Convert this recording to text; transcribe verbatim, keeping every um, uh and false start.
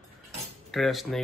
Dress ને.